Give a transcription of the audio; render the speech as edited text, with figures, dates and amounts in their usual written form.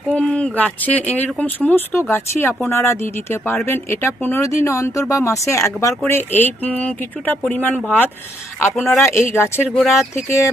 গাছে এরকম সমস্ত গাছই আপনারা দিয়ে দিতে পারবেন। এটা 15 দিন অন্তর বা মাসে একবার করে এই কিছুটা পরিমাণ ভাত আপনারা এই গাছের গোড়া থেকে।